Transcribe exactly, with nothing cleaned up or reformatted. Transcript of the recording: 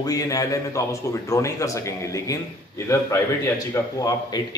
गई है न्यायालय में तो आप उसको विड्रॉ नहीं कर सकेंगे, लेकिन इधर प्राइवेट याचिका को आप एट।